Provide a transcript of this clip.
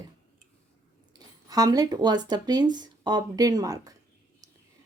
Hamlet was the prince of Denmark.